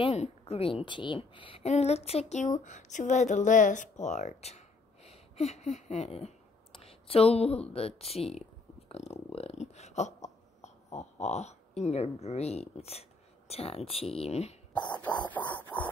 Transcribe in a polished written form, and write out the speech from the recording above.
Green team. And it looks like you survived the last part. So let's see who's gonna win. Ha ha ha ha. In your dreams, Tan team.